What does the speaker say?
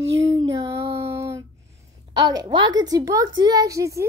You know. Okay, welcome to Book 2 Action.